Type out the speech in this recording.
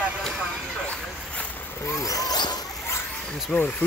Oh yeah. I can smell the food.